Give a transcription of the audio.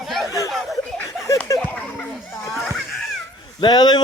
দেখা যাইব।